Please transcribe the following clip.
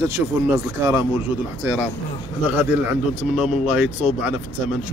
تشوفوا الناس الكرم والجود والاحترام. حنا غاديين لعندو، نتمنوا من الله يتصوب معنا في الثمن.